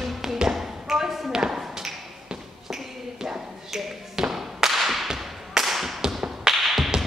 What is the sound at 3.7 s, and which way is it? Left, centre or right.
Tap, centre.